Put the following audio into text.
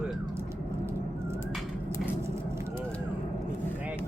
โอ้ นี่แกง